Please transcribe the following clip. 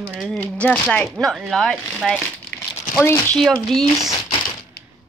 Just like not a lot, but only 3 of these.